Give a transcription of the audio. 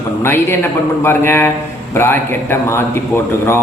பண்புனா இது என்ன பண்புன்னு பாருங்க, பிராக்கெட்டை மாற்றி போட்டுக்கிறோம்.